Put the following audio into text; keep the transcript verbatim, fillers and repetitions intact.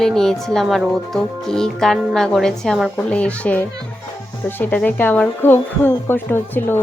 নিয়েছিলাম, আর ও তো কি কান্না করেছে আমার কোলে এসে, তো সেটা দেখে আমার খুব কষ্ট হচ্ছিল।